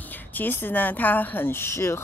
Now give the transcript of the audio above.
其实呢，它很适合。